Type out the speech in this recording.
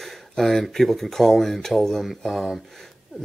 And people can call in and tell them.